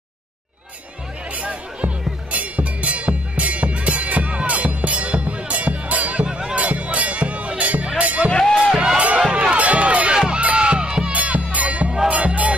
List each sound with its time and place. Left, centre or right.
1.3 s music: right
8.7 s music: right
10.1 s music: right
11.1 s music: right